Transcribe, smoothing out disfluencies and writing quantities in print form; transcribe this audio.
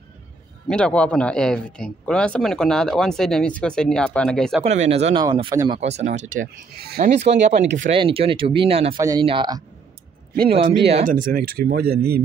Mimi nitakuwa hapa na air everything. Kuna wanasema niko na one side na mimi siko side, hapana guys. Hakuna vile naona hao wanafanya makosa na watetea. Na mimi sikuangi hapa nikifurahia nikione Obinna anafanya nini, a a. Mimi niwaambia But mimi hata niseme kitu kimoja ni.